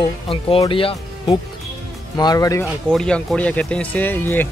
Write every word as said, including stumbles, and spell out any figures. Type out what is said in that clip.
अंकोड़िया hook, Marwari में अंकोड़िया अंकोड़िया कहते हैं इसे। ये।